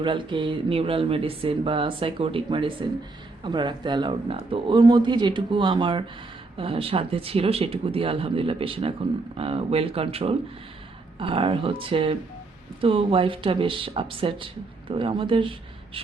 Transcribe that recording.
Neural medicine বা psychotic medicine আমরা রাখতে অ্যালাউড না। তো ওর মধ্যে যেটুকু আমার সাধ্যে ছিল সেটুকু দিয়ে আলহামদুলিল্লাহ পেশেন্ট এখন ওয়েল কন্ট্রোল। আর হচ্ছে তো ওয়াইফটা বেশ আপসেট। তো আমাদের।